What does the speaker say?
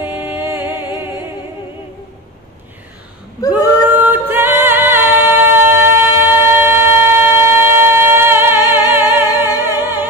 Butet.